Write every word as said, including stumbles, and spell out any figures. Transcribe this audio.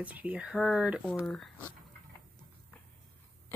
Be heard or.